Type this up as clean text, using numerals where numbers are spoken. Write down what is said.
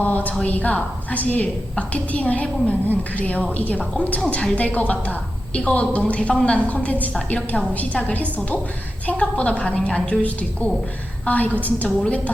저희가 사실 마케팅을 해보면은 그래요. 이게 막 엄청 잘 될 것 같아. 이거 너무 대박난 콘텐츠다. 이렇게 하고 시작을 했어도 생각보다 반응이 안 좋을 수도 있고, 아, 이거 진짜 모르겠다.